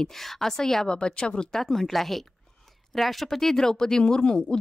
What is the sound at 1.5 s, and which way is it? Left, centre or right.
Speech, centre.